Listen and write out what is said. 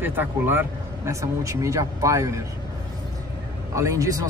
Espetacular nessa multimídia Pioneer. Além disso, nós